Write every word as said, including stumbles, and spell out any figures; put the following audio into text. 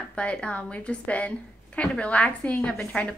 But um, we've just been kind of relaxing. I've been trying to